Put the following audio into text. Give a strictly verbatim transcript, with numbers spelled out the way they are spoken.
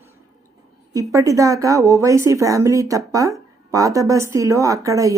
ఇప్పటిదాకా ఒవైసీ ఫ్యామిలీ తప్ప పాతబస్తీలో అక్కడ.